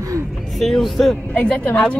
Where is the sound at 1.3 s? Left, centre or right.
Left.